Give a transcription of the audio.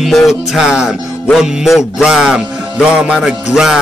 More time, one more rhyme. Now I'm on a grind.